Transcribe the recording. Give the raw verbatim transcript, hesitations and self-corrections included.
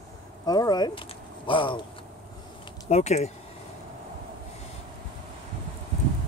All right. Wow. Okay.